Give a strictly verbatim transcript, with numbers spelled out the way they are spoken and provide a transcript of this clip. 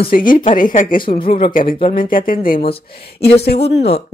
Conseguir pareja, que es un rubro que habitualmente atendemos. Y lo segundo,